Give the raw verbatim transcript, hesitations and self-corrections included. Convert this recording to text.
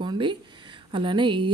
అలానే ఈ.